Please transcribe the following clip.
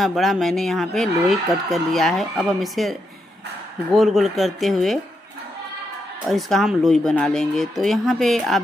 बड़ा मैंने यहाँ पे लोई कट कर लिया है। अब हम इसे गोल गोल करते हुए और इसका हम लोई बना लेंगे। तो यहाँ पे आप।